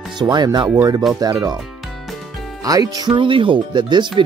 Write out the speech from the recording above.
So I am not worried about that at all. I truly hope that this video